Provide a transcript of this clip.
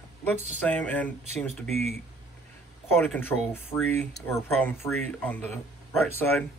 Looks the same and seems to be quality control free or problem free on the right side.